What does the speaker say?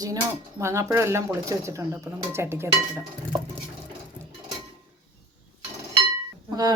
ജിനു മാങ്ങാപ്പഴം എല്ലാം പൊളിച്ച് വെച്ചിട്ടുണ്ട്. അപ്പോൾ നമുക്ക് ചട്ടിക്കകത്തിട്ടിടാം. നമുക്ക്.